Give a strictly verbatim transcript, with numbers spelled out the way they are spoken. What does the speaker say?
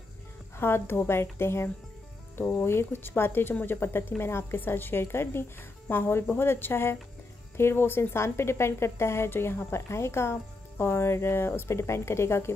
हाथ धो बैठते हैं। तो ये कुछ बातें जो मुझे पता थी, मैंने आपके साथ शेयर कर दी। माहौल बहुत अच्छा है। फिर वो उस इंसान पे डिपेंड करता है जो यहाँ पर आएगा और उस पर डिपेंड करेगा कि।